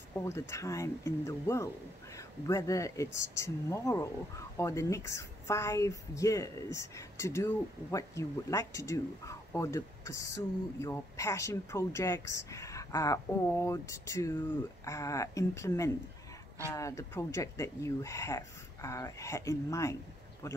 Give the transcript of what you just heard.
All the time in the world, whether it's tomorrow or the next 5 years, to do what you would like to do, or to pursue your passion projects, or to implement the project that you have had in mind for the